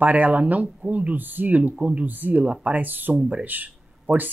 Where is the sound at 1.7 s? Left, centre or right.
Right.